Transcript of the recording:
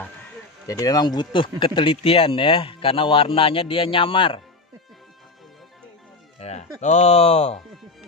Jadi memang butuh ketelitian ya, karena warnanya dia nyamar. Ya. Oh.